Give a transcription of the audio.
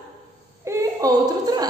E outro traço.